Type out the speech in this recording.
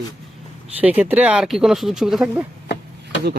সেই ক্ষেত্রে আর কি কোনো সুযোগ সুবিধা থাকবে? সুযোগ।